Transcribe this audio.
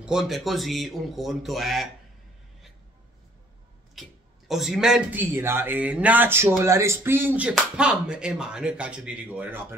Un conto è così, un conto è che Osimhen tira e Nacho la respinge, pam, e mano e calcio di rigore. No, per